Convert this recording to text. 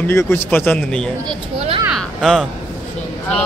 Mummy को कुछ पसंद नहीं है। मुझे छोला। हाँ।